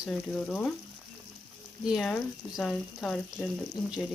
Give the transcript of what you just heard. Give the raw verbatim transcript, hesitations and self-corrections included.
Söylüyorum. Diğer güzel tariflerimi de inceleyin.